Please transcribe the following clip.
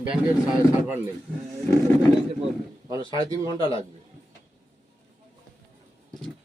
ব্যাংকের সার্ভার নেই, মানে 3.5 ঘন্টা লাগবে।